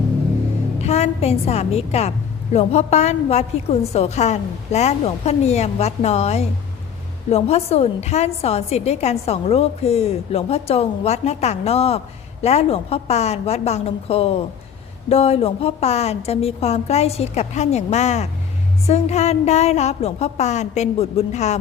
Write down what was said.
ท่านเป็นสามิกับหลวงพ่อปั้นวัดพิกุลโสคัน และหลวงพ่อเนียมวัดน้อย หลวงพ่อสุนท่านสอนศิษย์ด้วยกันสองรูปคือ หลวงพ่อจงวัดหน้าต่างนอก และหลวงพ่อปานวัดบางนมโค โดยหลวงพ่อปานจะมีความใกล้ชิดกับท่านอย่างมาก ซึ่งท่านได้รับหลวงพ่อปานเป็นบุตรบุญธรรม